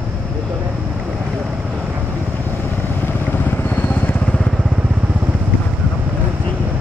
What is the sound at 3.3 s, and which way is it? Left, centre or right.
Vehicle, left.